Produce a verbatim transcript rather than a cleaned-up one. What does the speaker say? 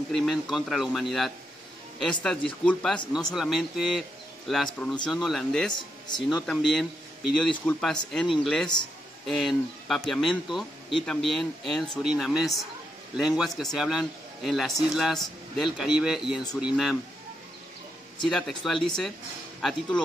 Crimen contra la humanidad. Estas disculpas no solamente las pronunció en holandés, sino también pidió disculpas en inglés, en papiamento y también en surinamés, lenguas que se hablan en las islas del Caribe y en Surinam. Cita textual dice: a título